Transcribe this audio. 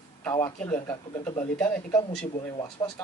Khawatir dan takut. Dan kebalikannya, kita mesti boleh was-was.